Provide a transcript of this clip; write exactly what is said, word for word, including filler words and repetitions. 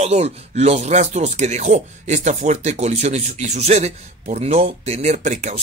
Todos los rastros que dejó esta fuerte colisión y, y sucede por no tener precaución.